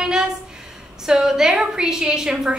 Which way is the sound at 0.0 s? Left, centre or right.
Centre.